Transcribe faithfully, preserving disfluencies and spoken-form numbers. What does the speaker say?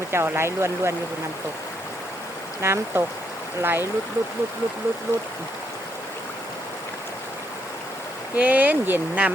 เจ้าไหลลวนลวนอยู่บนน้ำตก น้ำตกไหลลุดลุดลุดลุดลุดลุด เย็นเย็นน้ำ